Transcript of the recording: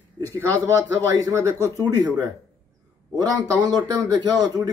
इसकी खास बात है भाई, इसमें देखो चूड़ी है उरे, और हम तमन लोटे में देखा होगा चूड़ी।